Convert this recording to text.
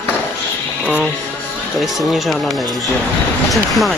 No, tady se mně žádná nelíbila. Tak malé.